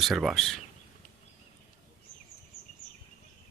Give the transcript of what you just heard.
বাস।